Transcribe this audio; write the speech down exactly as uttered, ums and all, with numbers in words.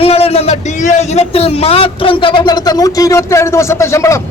ഞങ്ങളിൽ നിന്ന് D A ഇനത്തിൽ മാത്രം കവർന്നെടുത്ത നൂറ്റി ഇരുപത്തി ഏഴ് ദിവസത്തെ ശമ്പളം.